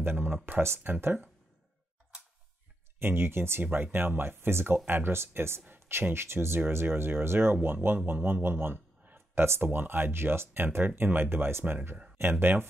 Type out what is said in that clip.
Then I'm gonna press enter. And you can see right now my physical address is changed to 0000111111. That's the one I just entered in my device manager. And then